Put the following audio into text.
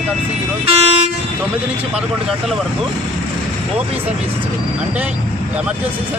కలిసి ఈరోజు 9 నుంచి 11 గంటల వరకు ఓపీ సర్వీసెస్ అంటే ఎమర్జెన్సీ.